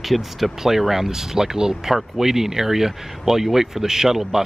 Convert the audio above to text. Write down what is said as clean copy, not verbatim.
Kids to play around. This is like a little park waiting area while you wait for the shuttle bus.